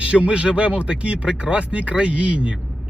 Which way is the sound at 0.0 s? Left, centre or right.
Right.